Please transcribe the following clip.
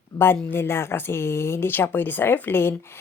van nila kasi hindi siya pwede sa airplane.